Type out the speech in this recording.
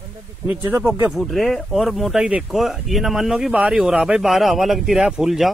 नीचे से पोगे फूट रहे और मोटाई देखो, ये ना मानो कि बाहर ही हो रहा भाई, बाहर हवा लगती रहा फूल जा।